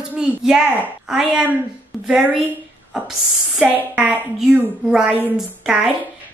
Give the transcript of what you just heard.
It's me. Yeah, I am very upset at you, Ryan's dad.